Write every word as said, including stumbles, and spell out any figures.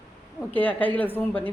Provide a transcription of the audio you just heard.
Okay, கைகளை zoom பண்ணி.